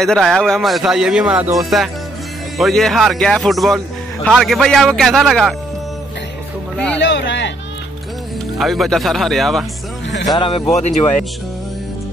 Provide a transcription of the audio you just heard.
इधर आया हुआ है हमारे साथ, ये भी हमारा दोस्त है और ये हार गया है फुटबॉल। हार के भाई आपको कैसा लगा? फील हो रहा है। अभी बच्चा सर हार हुआ। सर हमें बहुत इंजॉय।